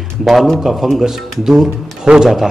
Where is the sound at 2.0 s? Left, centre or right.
Right.